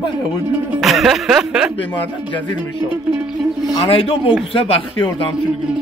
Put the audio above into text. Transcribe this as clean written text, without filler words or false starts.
به مردم جزیر می‌شد. انایدو بوگسه بختی یاردم شد.